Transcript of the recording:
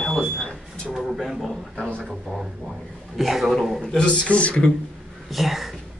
Hell is that? It's a rubber band ball. I thought it was like a ball of wire. Yeah. Like a little. There's a scoop. Scoop. Yeah.